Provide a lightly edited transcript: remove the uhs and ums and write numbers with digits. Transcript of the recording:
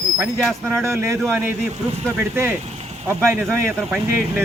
పని చేస్తున్నాడో లేదు అనేది ప్రూఫ్స్తో పెడితే అబ్బాయి నిజమే ఇతను పని చేయట్లేదు.